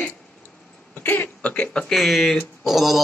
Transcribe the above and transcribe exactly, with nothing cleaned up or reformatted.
Okay, okay, okay.